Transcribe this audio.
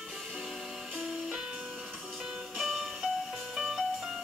(no speech)